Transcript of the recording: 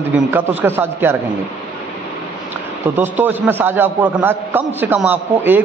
Beam का, तो उसका साइज क्या रखेंगे। तो दोस्तों इसमें साइज आपको रखना है कम से कम आपको 1